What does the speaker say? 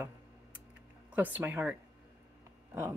Close to my heart.